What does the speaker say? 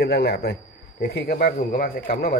Đang nạp này. Thì khi các bác dùng các bác sẽ cắm nó vào.